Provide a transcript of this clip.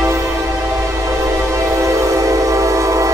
(no speech)